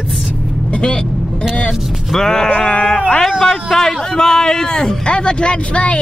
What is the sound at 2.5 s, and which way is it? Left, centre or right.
Speech, left.